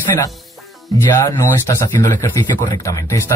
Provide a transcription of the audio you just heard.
Escena, ya no estás haciendo el ejercicio correctamente. Estás